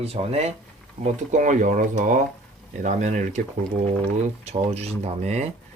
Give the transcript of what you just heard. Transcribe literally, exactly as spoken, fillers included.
전에 한번 뚜껑을 열어서 라면을 이렇게 골고루 저어주신 다음에.